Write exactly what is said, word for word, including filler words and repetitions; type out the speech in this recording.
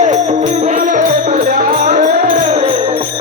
दिले.